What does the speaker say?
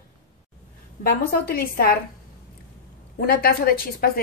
Vamos a utilizar una taza de chispas de